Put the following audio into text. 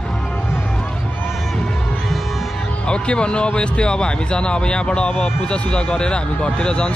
अब के भन्नु, अब यस्तै अब हामी जान, अब यहाँबाट अब पूजासुजा गरेर हामी घरतिर जान्छौँ।